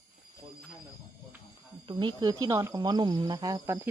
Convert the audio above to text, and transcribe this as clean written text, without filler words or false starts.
ตรงนี้คือที่นอนของหมอหนุ่มนะคะปันที่